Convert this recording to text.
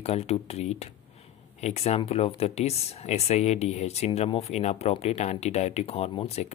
To treat. Example of that is SIADH, syndrome of inappropriate antidiuretic hormone secretion.